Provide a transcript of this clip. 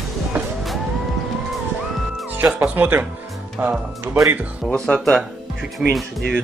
Сейчас посмотрим в габаритах. Высота чуть меньше 9.